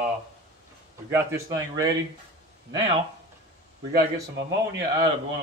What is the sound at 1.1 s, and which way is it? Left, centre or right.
Speech, centre.